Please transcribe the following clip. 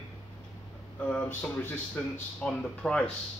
Some resistance on the price.